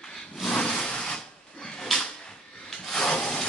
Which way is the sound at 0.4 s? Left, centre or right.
Centre.